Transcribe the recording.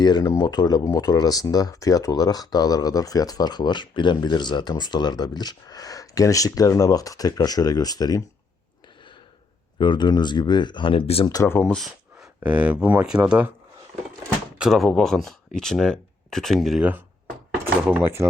Diğerinin motoruyla bu motor arasında fiyat olarak dağlar kadar fiyat farkı var. Bilen bilir zaten, ustalar da bilir. Genişliklerine baktık. Tekrar şöyle göstereyim. Gördüğünüz gibi hani bizim trafomuz bu makinede trafo bakın içine tütün giriyor. Trafo makine.